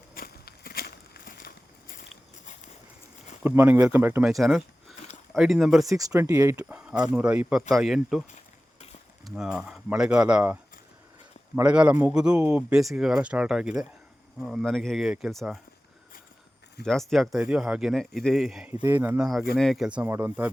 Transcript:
Good morning, welcome back to my channel. ID number 628, 628. ಮಳೆಗಾಲ ಮುಗಿದು ಬೇಸಿಗೆಗಾಲ start ಆಗಿದೆ. ನನಗೆ ಹೇಗೆ ಕೆಲಸ ಜಾಸ್ತಿ ಆಗ್ತಾ ಇದೆಯೋ ಹಾಗೆಯೇ ಇದೇ ನನ್ನ ಹಾಗೆಯೇ ಕೆಲಸ ಮಾಡುವಂಥ.